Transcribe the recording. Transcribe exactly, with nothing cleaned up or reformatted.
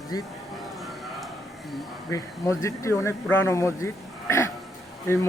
মসজিদ মসজিদটি অনেক পুরানো মসজিদ। এই।